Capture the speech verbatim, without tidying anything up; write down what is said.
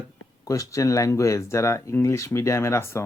Question language, যারা English মিডিয়ামের আছো।